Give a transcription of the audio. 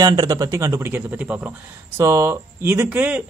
பற்றி கண்டுபிடிக்கிறத பற்றி பார்க்குறோம். ஸோ இதுக்கு